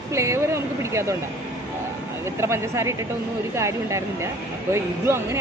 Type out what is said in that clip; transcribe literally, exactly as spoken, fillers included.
Flavour നമുക്ക് പിടിക്കാത്തതുകൊണ്ടാണ്. എത്ര പഞ്ചസാര ഇട്ടിട്ടൊന്നും ഒരു കാര്യം ഉണ്ടായിരുന്നില്ല. അപ്പോൾ ഇതും അങ്ങനെ.